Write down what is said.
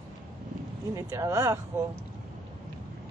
Tiene trabajo.